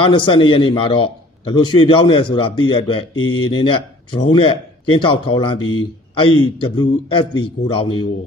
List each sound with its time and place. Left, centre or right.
0.0 s a man's voice: centre